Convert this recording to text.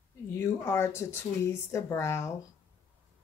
You are to tweeze the brow.